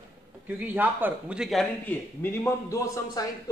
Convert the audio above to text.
क्योंकि यहां पर मुझे गारंटी है मिनिमम 2 सम्स आएंगे।